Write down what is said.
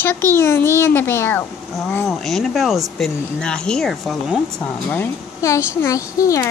Chucky and Annabelle. Oh, Annabelle's been not here for a long time, right? Yeah, she's not here.